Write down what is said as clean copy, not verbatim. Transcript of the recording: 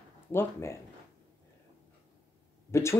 Look, man, between